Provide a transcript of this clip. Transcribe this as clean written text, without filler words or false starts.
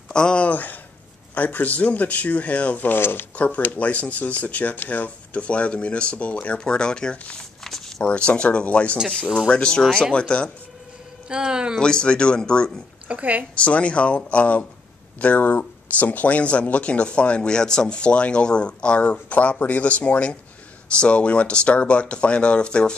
I presume that you have corporate licenses that you have to have to fly the municipal airport out here? Or some sort of license or register or something like that? At least they do in Brewton. Okay. So anyhow, there were some planes I'm looking to find. We had some flying over our property this morning. So we went to Starbuck to find out if they were